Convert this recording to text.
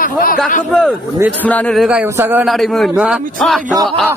गाखोबो मिथुनानो ओरै गाहायावसो थागोन आदैमोन मा।